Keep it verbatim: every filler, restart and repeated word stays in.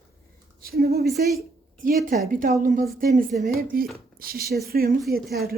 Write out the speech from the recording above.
Şimdi bu bize yeter. Bir davlumbazı temizlemeye bir şişe suyumuz yeterli.